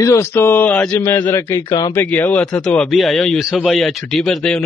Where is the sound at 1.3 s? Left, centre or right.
Left.